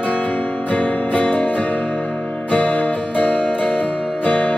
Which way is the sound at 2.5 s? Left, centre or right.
Left.